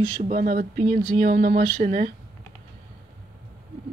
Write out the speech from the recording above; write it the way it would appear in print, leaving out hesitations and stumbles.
Chyba nawet pieniędzy nie mam na maszynę.